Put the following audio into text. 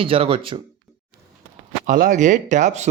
జరగవచ్చు. అలాగే ట్యాప్స్.